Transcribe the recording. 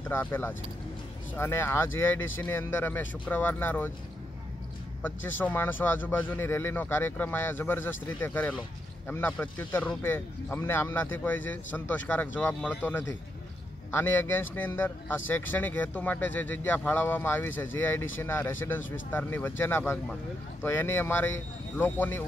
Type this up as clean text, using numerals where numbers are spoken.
આપેલા છે. અને આ જીઆઈડીસીની અંદર અમે શુક્રવારના રોજ 2500 માણસો આજુબાજુની રેલીનો કાર્યક્રમ અહીંયા જબરજસ્ત રીતે કરેલો. એમના પ્રત્યુત્તર રૂપે અમને આમનાથી કોઈ જે સંતોષકારક જવાબ મળતો નથી. આની અગેન્સ્ટની અંદર આ શૈક્ષણિક હેતુ માટે જે જગ્યા ફાળવવામાં આવી છે જીઆઈડીસીના રેસિડન્સ વિસ્તારની વચ્ચેના ભાગમાં, તો એની અમારી લોકોની